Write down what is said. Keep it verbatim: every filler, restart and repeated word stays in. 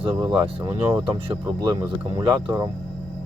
Завелася. У нього там ще проблеми з акумулятором.